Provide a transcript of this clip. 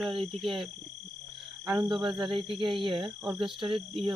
এইদিকে আনন্দবাজার এইদিকে অর্কেস্ট্রারের।